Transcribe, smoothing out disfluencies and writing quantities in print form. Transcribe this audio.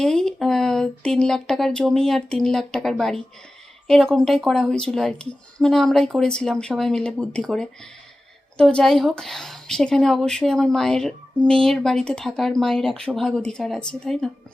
দিয়েই 3 লাখ টাকার জমি আর 3 লাখ টাকার বাড়ি, এরকমটাই করা হয়েছিল আর কি। মানে আমরাই করেছিলাম সবাই মিলে বুদ্ধি করে। তো যাই হোক, সেখানে অবশ্যই আমার মায়ের মেয়ের বাড়িতে থাকার মায়ের 100 ভাগ অধিকার আছে, তাই না?